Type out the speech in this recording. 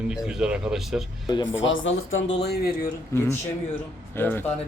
Güzel arkadaşlar. Hocam baba. Fazlalıktan dolayı veriyorum. Yetişemiyorum. 4 tane.